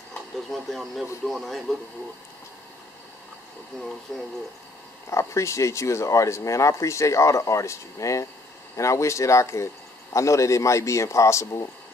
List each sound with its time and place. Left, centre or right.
0.5 s speech: centre
4.1 s speech: centre
5.1 s speech: left